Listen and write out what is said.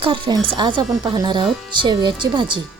नमस्कार फ्रेंड्स, आज आपण पाहणार आहोत शेवग्याची भाजी.